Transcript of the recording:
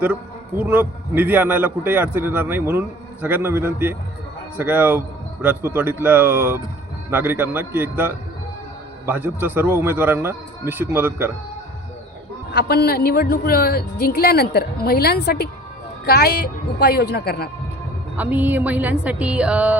तर पूर्ण निधी आणायला कुठेही अडचण येणार नाही. म्हणून सगळ्यांना विनंती आहे, सगळ्या राजपूतवाडीतल्या नागरिकांना की एकदा भाजपच्या सर्व उमेदवारांना निश्चित मदत करा. आपण निवडणूक जिंकल्यानंतर महिलांसाठी काय उपाययोजना करणार? आम्ही महिलांसाठी